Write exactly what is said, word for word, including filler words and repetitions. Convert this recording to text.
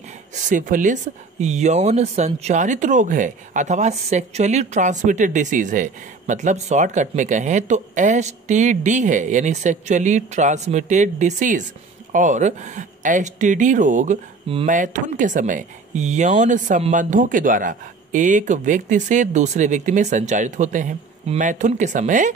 Syphilis यौन संचारित रोग है अथवा sexually transmitted disease है। मतलब शॉर्टकट में कहें तो S T D है, यानी sexually transmitted disease. और S T D रोग मैथुन के समय यौन संबंधों के द्वारा एक व्यक्ति से दूसरे व्यक्ति में संचारित होते हैं। मैथुन के समय।